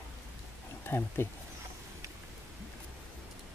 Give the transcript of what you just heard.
ថែមបន្តិច។